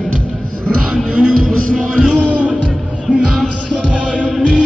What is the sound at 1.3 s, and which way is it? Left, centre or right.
Speech, left.